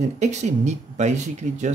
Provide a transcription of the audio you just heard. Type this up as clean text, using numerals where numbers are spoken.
And xinit basically just